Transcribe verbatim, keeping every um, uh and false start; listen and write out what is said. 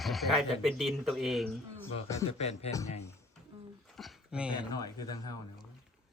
ใกล้จะเป็นดินตัวเอง บ่ใครจะเป็นแผ่นใหญ่ อืม แม่ แผ่นน้อยคือทางเฮาเนี่ย